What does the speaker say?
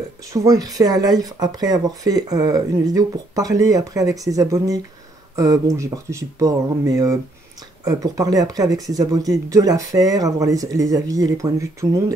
Souvent, il refait un live après avoir fait une vidéo pour parler après avec ses abonnés. Bon, j'y participe pas, hein, mais pour parler après avec ses abonnés de l'affaire, avoir les avis et les points de vue de tout le monde.